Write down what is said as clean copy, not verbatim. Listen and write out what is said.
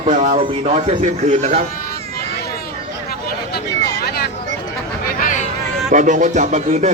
เวลาเรามีน้อยแค่เที่ยงคืนนะครับ ตอนดงก็จับมาคืนได้